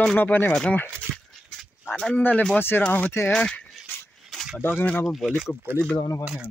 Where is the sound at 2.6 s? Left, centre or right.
Left.